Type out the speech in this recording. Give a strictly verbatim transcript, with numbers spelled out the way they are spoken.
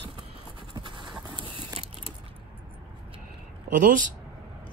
Are those?